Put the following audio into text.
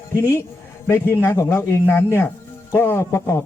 ทีนี้ในทีมงานของเราเองนั้นเนี่ยก็ประกอบ